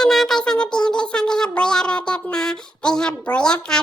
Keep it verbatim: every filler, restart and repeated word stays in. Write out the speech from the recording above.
ना काय सांगते ह्यांना सांग, ह्या बया राहत्यात ना, तर ह्या बया.